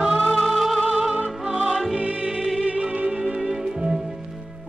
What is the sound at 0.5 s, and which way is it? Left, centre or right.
Music, centre.